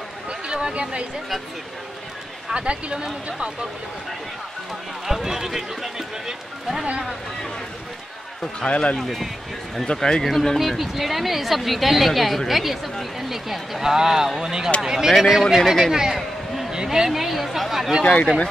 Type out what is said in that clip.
1 kilo का क्या price है? आधा किलो में मुझे पाव पाव किलो करना है। बराबर ना? खायला आलेले आहेत, यांचं काही घेणं देणं तुम लोग ने नाही. पिछले टाइम में ये सब रिटर्न लेके आए थे, ये सब रिटर्न लेके आए थे. हाँ, वो नहीं खाते. नहीं नहीं, वो लेने का ही नहीं. नहीं नहीं, ये सब खा ये क्या आइटम है?